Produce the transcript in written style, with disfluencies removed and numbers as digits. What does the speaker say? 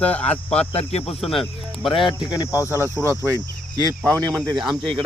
तर आज 5 तारखेपासूनच बऱ्याच ठिकाणी पावसाला सुरुवात होईल. हे पाहुणे म्हणते आमच्या इकडे.